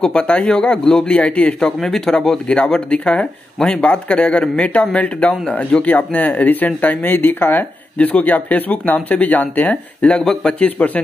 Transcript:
आपको पता ही होगा globally IT stock में भी थोड़ा बहुत गिरावट दिखा है। वहीं बात करें अगर मेटा मेल्टडाउन जो कि आपने रिसेंट टाइम में ही दिखा है, जिसको कि आप फेसबुक नाम से भी जानते हैं, लगभग 25%